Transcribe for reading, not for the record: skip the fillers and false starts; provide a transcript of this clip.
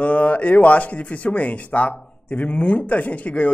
Eu acho que dificilmente, tá? Teve muita gente que ganhou.